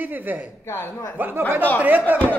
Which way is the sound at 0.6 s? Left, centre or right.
Left.